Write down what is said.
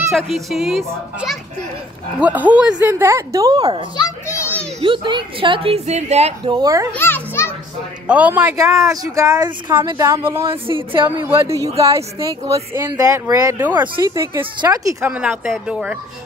Chuck E. Cheese? Chucky. Who is in that door? Chucky. You think Chucky's in that door? Yeah, Chucky. Oh my gosh, you guys, comment down below and see. Tell me, what do you guys think what's in that red door? She think it's Chucky coming out that door.